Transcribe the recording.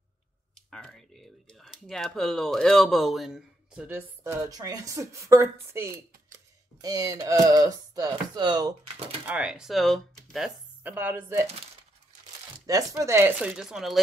All right, there we go. You gotta put a little elbow in to this transfer tape and stuff. So, all right, so that's about as that. That's for that. So you just want to lay